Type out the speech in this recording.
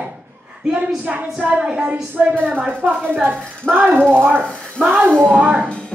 The enemy's gotten inside my head. He's sleeping in my fucking bed. My war, my war.